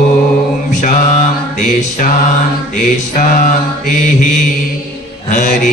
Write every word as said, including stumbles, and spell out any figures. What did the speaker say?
Om Shanti Shanti Shanti. Hari.